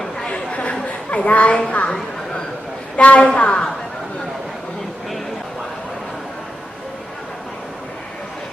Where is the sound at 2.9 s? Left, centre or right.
Left.